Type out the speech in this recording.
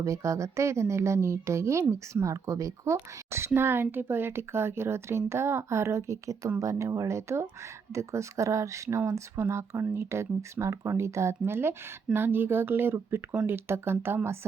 ಬೇಕಾಗತ್ತೆ. ಇದನ್ನೆಲ್ಲ ನೀಟಾಗಿ ಮಿಕ್ಸ್ ಮಾಡ್ಕೋಬೇಕು. ಅರಿಶಿನ ಆ್ಯಂಟಿಬಯೋಟಿಕ್ ಆಗಿರೋದ್ರಿಂದ ಆರೋಗ್ಯಕ್ಕೆ ತುಂಬಾ ಒಳ್ಳೆಯದು. ಅದಕ್ಕೋಸ್ಕರ ಅರಿಶಿನ ಒಂದು ಸ್ಪೂನ್ ಹಾಕ್ಕೊಂಡು ನೀಟಾಗಿ ಮಿಕ್ಸ್ ಮಾಡ್ಕೊಂಡಿದ್ದಾದಮೇಲೆ ನಾನು ಈಗಾಗಲೇ ರುಬ್ಬಿಟ್ಕೊಂಡಿರ್ತಕ್ಕಂಥ ಮಸಾಲೆ.